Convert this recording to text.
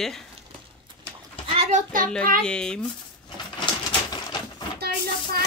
আর হলো গেম।